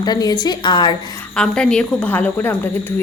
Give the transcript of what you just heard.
নিয়েছি, আর আমটা নিয়ে খুব ভালো করে আমটাকে ধুয়ে।